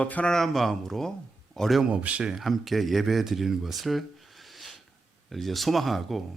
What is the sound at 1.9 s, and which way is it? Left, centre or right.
Speech, right.